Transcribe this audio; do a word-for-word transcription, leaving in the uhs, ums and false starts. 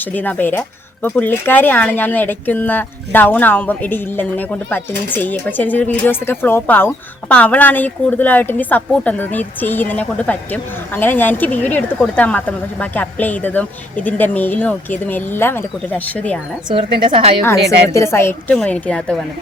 അശ്വതി എന്നാ പേര്. അപ്പോൾ പുള്ളിക്കാരിയാണ് ഞാൻ ഇടയ്ക്കൊന്ന് ഡൗൺ ആവുമ്പം, എടി ഇല്ല, നിന്നെ കൊണ്ട് പറ്റും, നീ ചെയ്യും. അപ്പോൾ ചെറിയ ചെറിയ വീഡിയോസൊക്കെ ഫ്ലോപ്പ് ആവും. അപ്പോൾ അവളാണ് ഈ കൂടുതലായിട്ട് എനിക്ക് സപ്പോർട്ട് തന്നത്, നീ ഇത് ചെയ്യും, നിന്നെ കൊണ്ട് പറ്റും. അങ്ങനെ ഞാൻ എനിക്ക് വീഡിയോ എടുത്ത് കൊടുത്താൽ മാത്രം, പക്ഷേ ബാക്കി അപ്ലൈ ചെയ്തതും ഇതിന്റെ മെയിൽ നോക്കിയതും എല്ലാം എന്റെ കൂട്ടുകാരി അശ്വതിയാണ്. സുഹൃത്തിന്റെ സഹായവും കൂടി. ആ, സുഹൃത്തിന്റെ സഹായം ഏറ്റവും കൂടുതൽ എനിക്കിതിനകത്ത് വന്നത്.